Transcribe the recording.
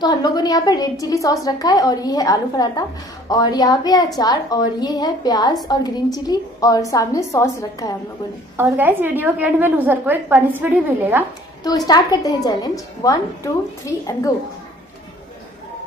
तो हम लोगों ने यहाँ पर red chilli sauce रखा है और ये है आलू पराठा और यहाँ पे अचार और ये है प्याज और ग्रीन चिली और सामने सॉस रखा है हम लोगों ने। और गाइस वीडियो के एंड में लूजर को एक पनिशमेंट भी मिलेगा। तो स्टार्ट करते हैं challenge. 1 2 3 and go.